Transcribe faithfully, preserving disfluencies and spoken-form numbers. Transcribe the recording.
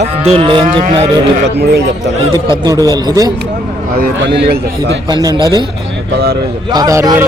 దూళ్ళు ఏం చెప్పిన రేటు? పదమూడు వేలు చెప్తాను. ఇది పదమూడు వేలు. ఇది? అది పన్నెండు వేలు చెప్తాను. ఇది పన్నెండు. అది? పదహారు వేలు చెప్తాను. పదహారు వేలు.